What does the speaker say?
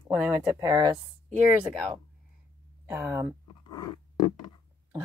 When I went to Paris years ago.